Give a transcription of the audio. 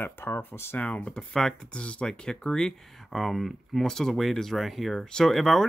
That powerful sound, but the fact that this is like hickory, most of the weight is right here. So if I were